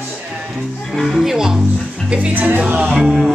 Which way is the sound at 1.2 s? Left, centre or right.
Centre.